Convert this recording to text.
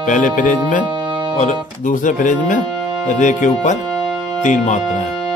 पहले फ्रेज में, और दूसरे फ्रेज में रे के ऊपर 3 मात्राएं।